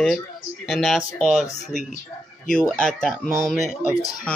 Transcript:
And that's obviously you at that moment of time.